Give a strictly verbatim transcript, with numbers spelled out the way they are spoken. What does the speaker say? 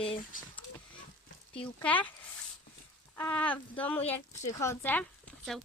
Piłkę. A w domu jak przychodzę z